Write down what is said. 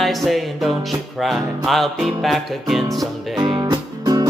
Saying don't you cry, I'll be back again someday.